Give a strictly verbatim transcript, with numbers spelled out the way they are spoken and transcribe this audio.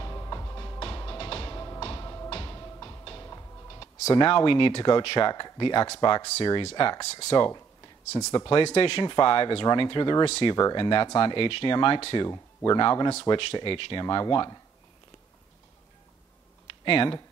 So now we need to go check the Xbox Series X. So since the PlayStation five is running through the receiver and that's on H D M I two, we're now gonna switch to H D M I one. And